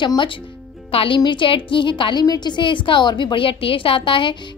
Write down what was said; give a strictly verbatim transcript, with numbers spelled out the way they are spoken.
चम्मच काली मिर्च ऐड की है। काली मिर्च से इसका और भी बढ़िया टेस्ट आता है।